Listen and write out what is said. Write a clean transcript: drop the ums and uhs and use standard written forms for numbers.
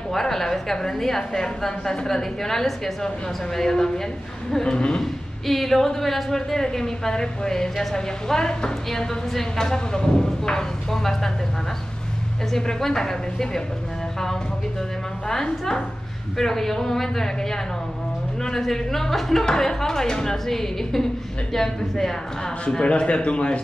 Jugar a la vez que aprendí a hacer danzas tradicionales, que eso no se me dio tan bien. Y luego tuve la suerte de que mi padre pues ya sabía jugar y entonces en casa pues lo cogimos con bastantes ganas. Él siempre cuenta que al principio pues me dejaba un poquito de manga ancha, pero que llegó un momento en el que ya no me dejaba y aún así ya empecé a Superaste a tu maestro.